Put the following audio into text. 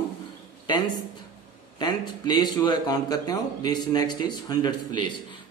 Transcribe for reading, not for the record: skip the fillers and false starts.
10th place जो है count करते हैं और this next is 100th place.